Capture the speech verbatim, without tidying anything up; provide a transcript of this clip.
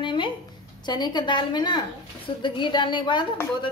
में चने के दाल में ना शुद्ध घी डालने के बाद बहुत।